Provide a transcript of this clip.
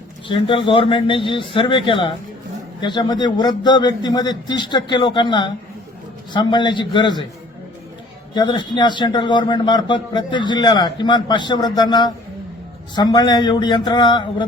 Central गव्हर्नमेंटने जी सर्वे केला, त्याच्यामध्ये वृद्ध व्यक्तीमध्ये 30% लोकांना सांभाळण्याची गरज आहे. त्या दृष्टीने आज सेंट्रल गव्हर्नमेंट मार्फत प्रत्येक जिल्ह्याला किमान 500 वृद्धांना सांभाळण्या एवढी यंत्रणा.